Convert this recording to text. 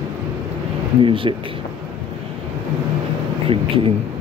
Music, drinking.